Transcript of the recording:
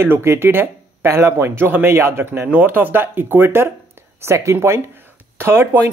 Located है, पहला point जो हमें याद रखना है, north of the equator, second point. Third point.